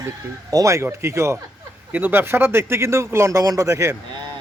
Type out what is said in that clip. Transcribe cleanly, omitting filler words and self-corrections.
ও মাই god, কি কো, কিন্তু ব্যবসাটা দেখতে কিন্তু লন্ডভন্ড দেখেন।